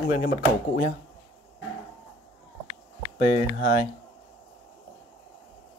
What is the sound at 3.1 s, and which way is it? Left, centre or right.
Speech, left.